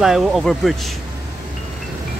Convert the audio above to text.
Flyover overbridge.